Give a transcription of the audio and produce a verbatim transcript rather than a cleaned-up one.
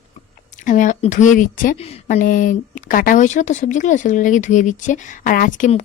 আমি ধুয়ে দিচ্ছে, মানে কাটা হয়েছিল তো সবজিগুলো, সেগুলো লাগিয়ে ধুয়ে দিচ্ছে। আর আজকে।